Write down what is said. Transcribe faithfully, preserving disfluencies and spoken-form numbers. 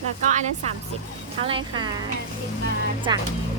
แล้วก็อันนั้น สามสิบ เท่าไหร่คะ แปดสิบบาท จ้ะ